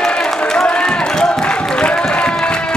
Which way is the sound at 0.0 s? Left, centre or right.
Centre.